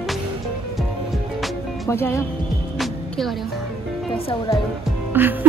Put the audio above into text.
मजा आयो? के गर्यो? पैसा उडायो।